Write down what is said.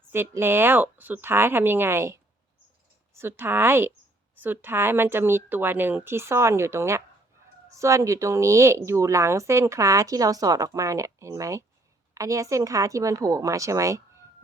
เสร็จแล้วสุดท้ายทำยังไง สุดท้ายมันจะมีตัวหนึ่งที่ซ่อนอยู่ตรงเนี้ย ซ่อนอยู่ตรงนี้อยู่หลังเส้นคล้าที่เราสอดออกมาเนี่ยเห็นไหม อันนี้เส้นคล้าที่มันโผล่ออกมาใช่ไหม